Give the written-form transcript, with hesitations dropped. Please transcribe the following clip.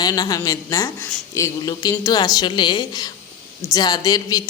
আহমেদ না, এগুলো কিন্তু আসলে যাদের।